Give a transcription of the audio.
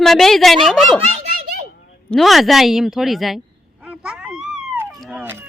માં બેહી જાય ને બાબુ, નો જાય, એમ થોડી જાય. હા.